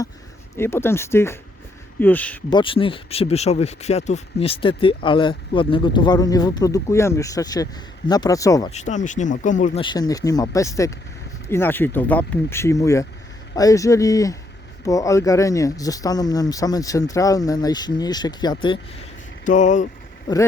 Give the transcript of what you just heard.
I potem z tych już bocznych, przybyszowych kwiatów niestety, ale ładnego towaru nie wyprodukujemy. Już trzeba się napracować. Tam już nie ma komór nasiennych, nie ma pestek, inaczej to wapń przyjmuje. A jeżeli po Algarenie zostaną nam same centralne, najsilniejsze kwiaty, to